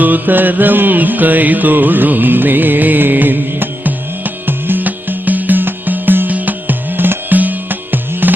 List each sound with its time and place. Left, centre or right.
0.0 s music: right